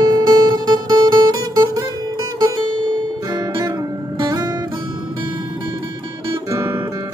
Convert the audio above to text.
(no speech)